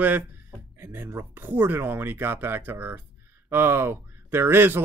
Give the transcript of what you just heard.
With and then reported on when he got back to Earth. Oh, there is a